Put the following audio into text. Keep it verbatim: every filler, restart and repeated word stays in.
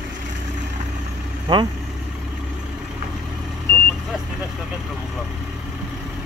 Ha? Oko dvesta i nešto metrov uglavnom.